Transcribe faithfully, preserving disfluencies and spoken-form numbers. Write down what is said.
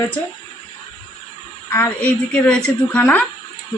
রয়েছে। আর এইদিকে রয়েছে দুখানা।